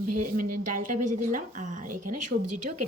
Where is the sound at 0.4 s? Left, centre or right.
Right.